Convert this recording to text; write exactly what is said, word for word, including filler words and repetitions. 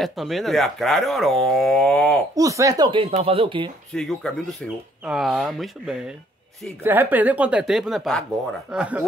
Também, né? É a Claroró. O certo é o quê, então? Fazer o quê? Seguir o caminho do Senhor. Ah, muito bem. Siga. Se arrepender quanto é tempo, né, pai? Agora.